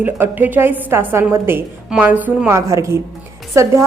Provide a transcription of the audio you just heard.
48 तासांमध्ये मान्सून माघार घेईल. सध्या.